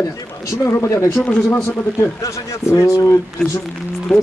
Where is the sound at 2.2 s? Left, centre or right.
Left.